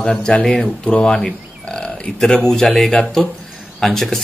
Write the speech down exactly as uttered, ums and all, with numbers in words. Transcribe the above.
ජලයේ උතුරවා ඉතර වූ ජලය ගත්තොත් අංශක.